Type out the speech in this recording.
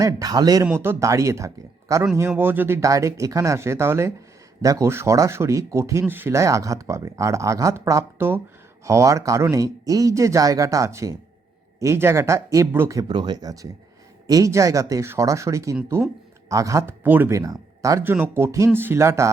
ঢালের মতো দাঁড়িয়ে থাকে। কারণ হিমবাহ যদি ডাইরেক্ট এখানে আসে তাহলে দেখো সরাসরি কঠিন শিলায় আঘাত পাবে, আর আঘাতপ্রাপ্ত হওয়ার কারণেই এই যে জায়গাটা আছে, এই জায়গাটা এবড়ো খেবড়ো হয়ে গেছে, এই জায়গাতে সরাসরি কিন্তু আঘাত পড়বে না, তার জন্য কঠিন শিলাটা।